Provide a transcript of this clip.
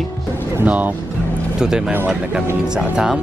No, tutaj mają ładne kamienice, a tam?